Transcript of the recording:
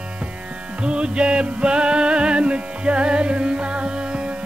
दूजे बन चरना।